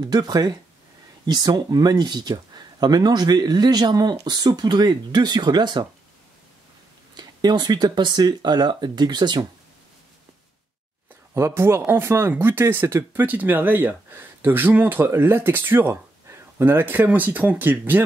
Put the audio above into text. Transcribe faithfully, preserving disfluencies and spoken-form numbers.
De près, ils sont magnifiques. Alors maintenant, je vais légèrement saupoudrer de sucre glace et ensuite passer à la dégustation. On va pouvoir enfin goûter cette petite merveille. Donc je vous montre la texture. On a la crème au citron qui est bien